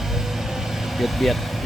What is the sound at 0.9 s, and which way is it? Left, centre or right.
Speech, centre.